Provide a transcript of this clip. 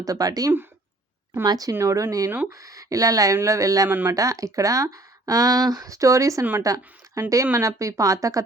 పాటి మా చిన్నోడు, నేను ఇలా లైన్లో వెళ్ళామన్నమాట. ఇక్కడ స్టోరీస్ అనమాట. అంటే మన పాత.